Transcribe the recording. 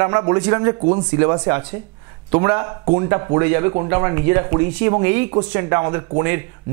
আমরা বলেছিলাম যে কোন সিলেবাসে আছে, তোমরা কোনটা পড়ে যাবে, কোনটা আমরা নিজেরা করিয়েছি, এবং এই কোশ্চেনটা আমাদের কোণের।